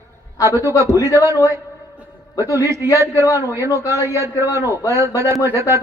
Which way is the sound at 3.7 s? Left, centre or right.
Left.